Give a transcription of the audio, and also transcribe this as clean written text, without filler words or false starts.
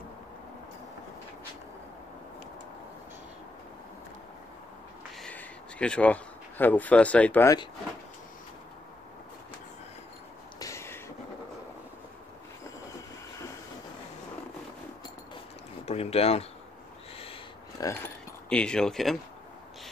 Let's go to our herbal first aid bag. Bring him down. Easier look at him.